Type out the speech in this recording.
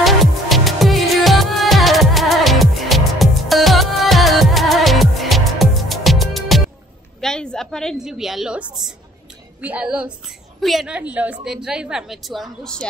Guys, apparently we are lost. We are lost. We are not lost. The driver ametuangusha.